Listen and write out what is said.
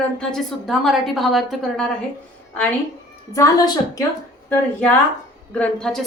ग्रंथाचे सुद्धा मराठी भावार्थ करणार आहे आणि झालं शक्य तर ह्या ग्रंथाचे.